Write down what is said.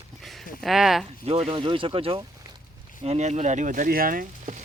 હા. જો તમે જોઈ શકો છો, એની યાદમાં દાઢી વધારી છે આને.